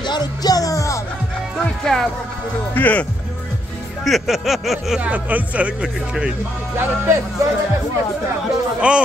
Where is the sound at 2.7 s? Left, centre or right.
Centre.